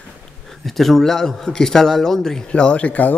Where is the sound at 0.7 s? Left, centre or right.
Centre.